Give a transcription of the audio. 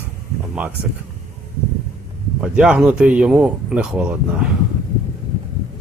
Он Максик. Одягнутий, йому не холодно.